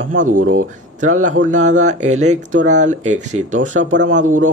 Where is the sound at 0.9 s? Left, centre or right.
Right.